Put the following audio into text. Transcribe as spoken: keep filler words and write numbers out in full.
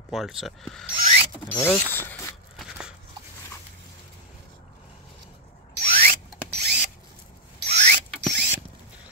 Пальца. Раз.